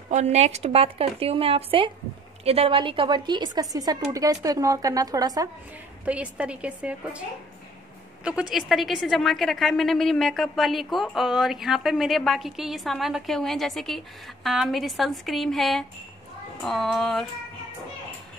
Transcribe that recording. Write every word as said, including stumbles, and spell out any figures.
और नेक्स्ट बात करती हूँ मैं आपसे इधर वाली कबर्ड की। इसका शीशा टूट गया, इसको इग्नोर करना थोड़ा सा। तो इस तरीके से कुछ तो कुछ इस तरीके से जमा के रखा है मैंने मेरी मेकअप वाली को। और यहाँ पे मेरे बाकी के ये सामान रखे हुए हैं, जैसे कि आ, मेरी सनस्क्रीन है और।